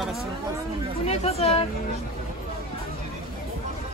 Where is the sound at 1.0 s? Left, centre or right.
Centre.